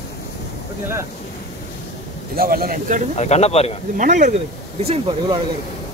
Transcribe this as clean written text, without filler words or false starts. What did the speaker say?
ஓகேங்களா? இதான் வெள்ளை நண்டு. அது கண்ணை பாருங்க. இது மணல்ல இருக்குது. டிசைன் பாரு எவ்வளோ அழகா இருக்கு.